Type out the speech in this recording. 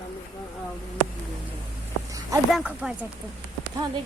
Aldığımız ürünler. Ay ben koparacaktım. Tamam.